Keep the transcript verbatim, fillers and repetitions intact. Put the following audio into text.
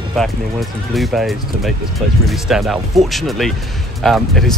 Back and they wanted some blue bays to make this place really stand out. Unfortunately, um, it is.